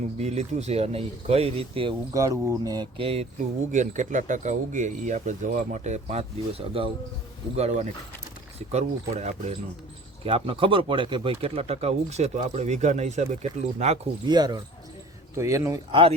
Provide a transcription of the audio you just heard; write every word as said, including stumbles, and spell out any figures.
બી લીધું છે અને એ કઈ રીતે ઉગાડવું ને કેટલું ઉગે ને કેટલા ટકા ઉગે એ આપણે જવા માટે પાંચ દિવસ અગાઉ ઉગાડવાની કરવું પડે આપણે એનું, કે આપને ખબર પડે કે ભાઈ કેટલા ટકા ઉગશે તો આપણે વીઘાના હિસાબે કેટલું નાખવું બિયારણ. તો એનું આ.